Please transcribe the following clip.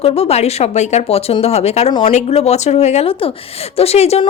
করব বাড়ির সবাইকার পছন্দ হবে, কারণ অনেকগুলো বছর হয়ে গেল তো সেই জন্য।